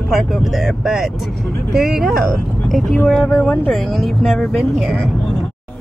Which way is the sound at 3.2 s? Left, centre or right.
Centre.